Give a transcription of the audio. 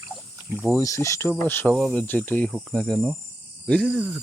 বৈশিষ্ট্য বা স্বভাবের যেটাই হোক না কেন, এই যে।